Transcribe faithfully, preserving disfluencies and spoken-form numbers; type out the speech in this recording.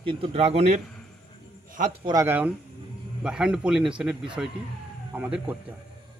কিন্তু ড্রাগনের হাত পরাগায়ন বা হ্যান্ড পলিনেশনের বিষয়টি আমাদের করতে হয়।